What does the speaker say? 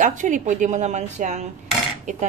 Actually, pwede mo naman siyang